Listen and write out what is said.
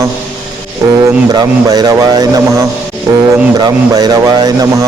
ॐ भ्रं भैरवाय नमः. ॐ भ्रं भैरवाय नमः.